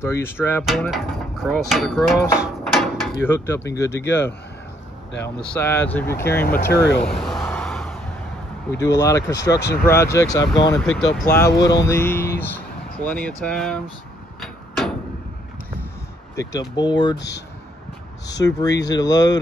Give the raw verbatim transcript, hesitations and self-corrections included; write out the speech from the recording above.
Throw your strap on it, cross it across, you're hooked up and good to go. Down the sides if you're carrying material. We do a lot of construction projects. I've gone and picked up plywood on these plenty of times. Picked up boards. Super easy to load.